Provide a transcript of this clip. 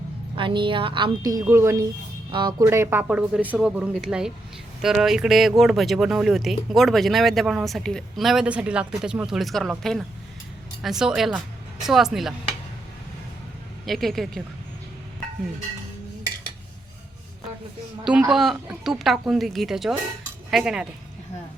आणि आमटी, गुळवणी, कुरडई, पापड वगैरे सर्व भरून घेतलं आहे. तर इकडे गोड भजे बनवले होते. गोड भजे नैवेद्य बनवण्यासाठी, नैवेद्यासाठी लागते, त्याच्यामुळे थोडीच करावं लागतं आहे ना. आणि याला सुवासनीला एक एक एक एक. तूप टाकून दे, घे त्याच्यावर, आहे का नाही आता?